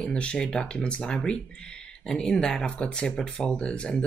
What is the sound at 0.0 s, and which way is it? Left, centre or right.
Speech, left.